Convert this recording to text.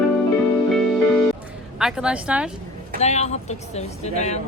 Arkadaşlar, Derya hot dog istemişti. Derya.